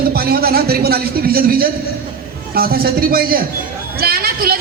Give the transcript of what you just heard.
पाणी होता ना, तरी पण आलीस ती भिजत भिजत. आता छत्री पाहिजे. जा ना तुला.